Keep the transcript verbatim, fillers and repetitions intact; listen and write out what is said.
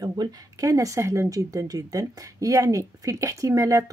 الأول كان سهلا جدا جدا، يعني في الاحتمالات.